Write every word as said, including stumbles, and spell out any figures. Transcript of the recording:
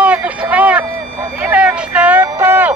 מושחת! הנה הם שניהם פה!